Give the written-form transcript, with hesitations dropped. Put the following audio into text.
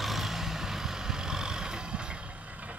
(no speech)